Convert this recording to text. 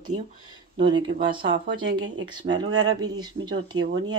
हूँ, धोने के बाद साफ़ हो जाएंगे। एक स्मेल वगैरह भी इसमें जो होती है वो नहीं।